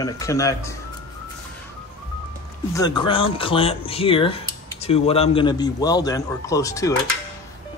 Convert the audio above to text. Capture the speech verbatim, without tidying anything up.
I'm gonna connect the ground clamp here to what I'm gonna be welding or close to it.